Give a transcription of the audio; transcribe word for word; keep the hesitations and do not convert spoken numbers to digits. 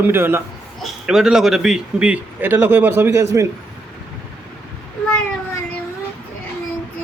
মিটে হয় না। এবার এটা লেখো, এটা বি, বি, এটা লেখো এবার সাবিকা ইয়াসমিন। মানে।